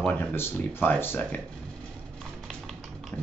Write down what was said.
Want him to sleep 5 seconds. And